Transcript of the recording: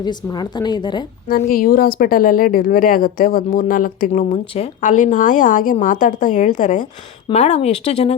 Service ಮಾಡ್ತಾನೆ ಇದ್ದಾರೆ. ನನಗೆ ಇವ್ರ ಹಾಸ್ಪಿಟಲಲ್ಲೇ ಡೆಲಿವರಿ ಆಗುತ್ತೆ ಒಂದು 3-4 ತಿಂಗಳು ಮುಂಚೆ. ಅಲ್ಲಿನ ಆಯ ಹಾಗೆ ಮಾತಾಡ್ತಾ ಹೇಳ್ತಾರೆ, ಮೇಡಮ್ ಎಷ್ಟು ಜನ.